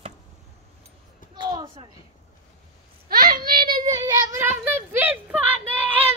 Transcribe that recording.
Oh, sorry. I mean to do that, but I'm the best partner.